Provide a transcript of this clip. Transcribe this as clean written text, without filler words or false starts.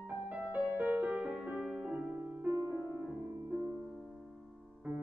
(no speech)